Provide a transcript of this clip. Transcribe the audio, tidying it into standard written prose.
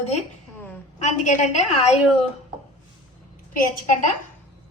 అందుకేంటంటే oil పీల్చకుండా.